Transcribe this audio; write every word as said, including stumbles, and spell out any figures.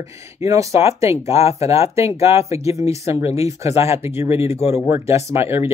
You know, so I thank God for that. I thank God for giving me some relief because I have to get ready to go to work. That's my everyday.